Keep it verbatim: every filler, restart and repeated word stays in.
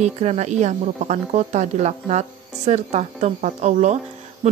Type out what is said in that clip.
Kerana ia merupakan kota dilaknat serta tempat Allah.